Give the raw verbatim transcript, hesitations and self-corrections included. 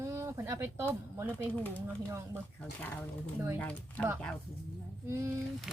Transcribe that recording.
เพิ่นเอาไปต้มบ่หรือไปหุงเนาะพี่น้องเบิ่ง เขาเจ้าเลยหุงได้เขาเจ้าหุงได้ อืม